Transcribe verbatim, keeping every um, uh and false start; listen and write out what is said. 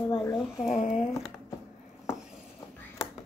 वाले हैं।